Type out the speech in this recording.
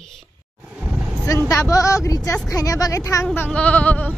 Chwng tabuk recharge khaina bagwi thang tongo.